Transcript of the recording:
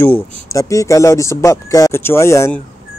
Tapi kalau disebabkan kecuaian.